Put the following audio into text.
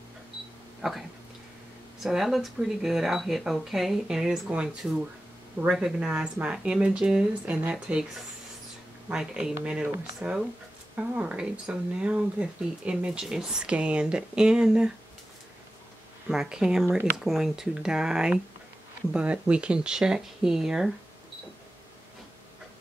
Okay, so that looks pretty good. I'll hit okay, and it is going to recognize my images, and that takes like a minute or so. All right, so now that the image is scanned in, my camera is going to die, but we can check here.